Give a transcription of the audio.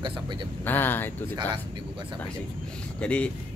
Sampai jam 9. Nah, itu di Sekarang dibuka sampai jam 9. Jadi.